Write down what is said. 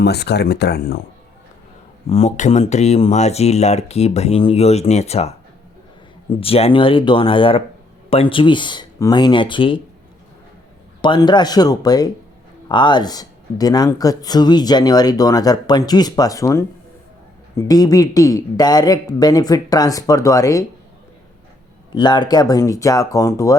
नमस्कार मित्रांनो, मुख्यमंत्री माझी लाडकी बहीण योजनेचा जानेवारी 2025 महिन्याची 1500 रुपये आज दिनांक 24 जानेवारी 2025पासून DBT, direct benefit ट्रान्सफरद्वारे लाडक्या बहिणीच्या अकाउंटवर.